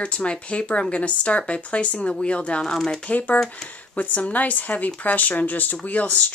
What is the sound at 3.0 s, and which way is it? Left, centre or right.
Speech, left.